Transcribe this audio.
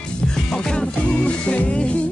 All kind of foolish things.